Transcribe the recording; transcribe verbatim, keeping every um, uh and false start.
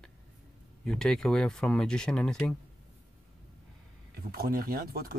You take away from magician anything? Et vous prenez rien de votre.